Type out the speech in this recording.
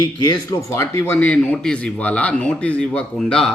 ఈ కేసులో 41A notice ఇవ్వాలా? నోటీస్ ఇవ్వకుండా.